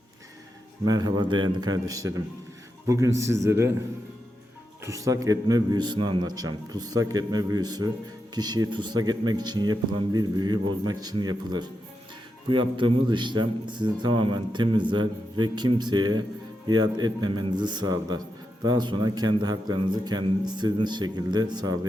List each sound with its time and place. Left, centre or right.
0.9 s a man's voice: centre
4.8 s a man's voice: centre